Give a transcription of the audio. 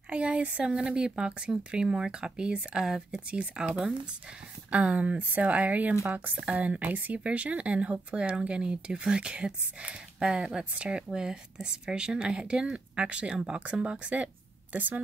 Hi guys, so I'm going to be unboxing three more copies of ITZY's albums. So I already unboxed an ICY version and hopefully I don't get any duplicates. But let's start with this version. I didn't actually unbox it. This one.